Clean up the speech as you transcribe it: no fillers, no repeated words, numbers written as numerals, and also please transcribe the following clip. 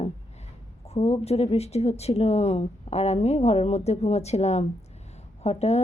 খুব জোরে বৃষ্টি হচ্ছিল আর আমি ঘরের মধ্যে ঘুমাচ্ছিলাম। হঠাৎ।